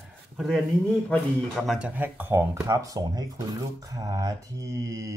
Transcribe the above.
เรือนนี้นี่พอดีกำลังจะแพ็คของครับส่งให้คุณลูกค้าที่